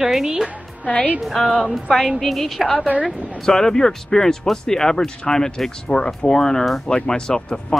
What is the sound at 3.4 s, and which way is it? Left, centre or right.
Speech, centre.